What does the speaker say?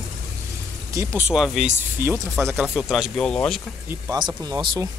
Que por sua vez filtra, faz aquela filtragem biológica e passa para o nosso